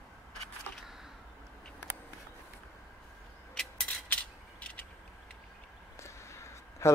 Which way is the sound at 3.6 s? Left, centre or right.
Centre.